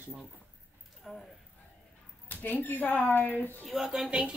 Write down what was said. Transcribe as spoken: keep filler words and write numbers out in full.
Smoke. All right. Thank you guys. You're welcome. Thank you.